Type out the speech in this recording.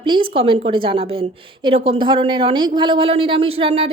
Please comment করে জানাবেন। এরকম ধরনের অনেক ভালো ভালো নিরামিষ রান্নার।